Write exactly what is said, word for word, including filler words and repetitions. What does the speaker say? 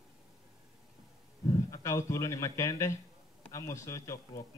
Akawo thuoloni makende amoso chokruok.